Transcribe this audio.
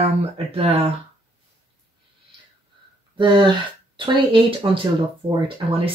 The 28th until the 4th. I want to